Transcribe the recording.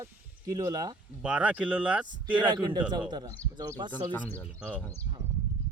किलोला 12 किलोला 13 क्विंटल. हो. क्विंटलचा उतारा जवळपास 26 एकदम चांगलं झालं. हो. हो.